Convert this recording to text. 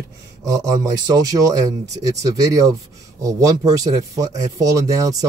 on my social, and it's a video of one person had fallen down.